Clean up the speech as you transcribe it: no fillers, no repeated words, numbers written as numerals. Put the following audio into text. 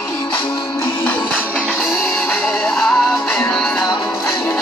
Could be. Baby, I've been thinking.